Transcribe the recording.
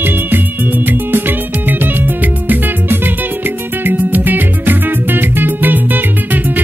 (no speech)